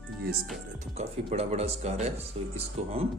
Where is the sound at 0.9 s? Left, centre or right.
Right.